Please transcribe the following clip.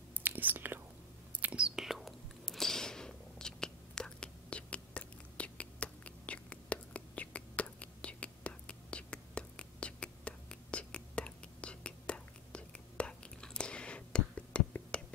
Slow, slow. Tic tac, tic tac, tic tac, tic tac, tic tac, tic tac, tic tac, tic tac, tic tac, tic tac. Tap, tap, tap.